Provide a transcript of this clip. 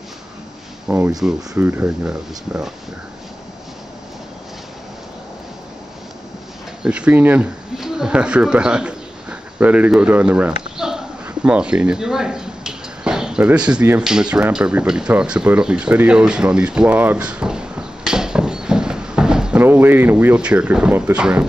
Always little food hanging out of his mouth there. There's Fenian after a bath, ready to go down the ramp. Come on, Fenian. You're right. Now this is the infamous ramp everybody talks about on these videos and on these blogs. An old lady in a wheelchair could come up this ramp.